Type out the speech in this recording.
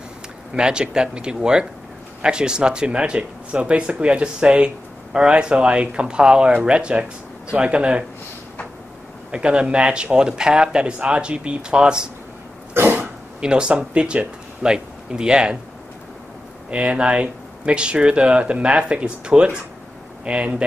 Magic that make it work. Actually, it's not too magic. So basically, I just say, all right, so I compile a regex. So I'm gonna match all the path that is RGB plus, you know, some digit like in the end, and I make sure the method is put, and